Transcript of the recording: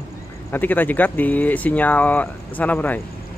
Nanti kita jegat di sinyal sana, Bray.